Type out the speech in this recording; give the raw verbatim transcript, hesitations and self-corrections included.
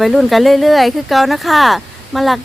ไปรุ่นกันเรื่อยๆ คือเก่านะคะมาลัก